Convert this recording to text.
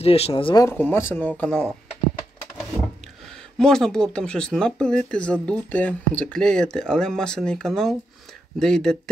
Тріщина зверху масляного канала. Можна було б там щось напилити, задути, заклеїти, але масляний канал, де йде.